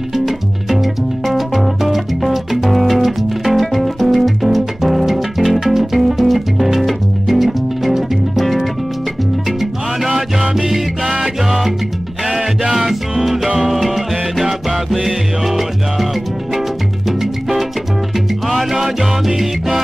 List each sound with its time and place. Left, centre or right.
0.7 s music: centre
10.0 s music: centre
12.7 s music: centre
17.2 s music: centre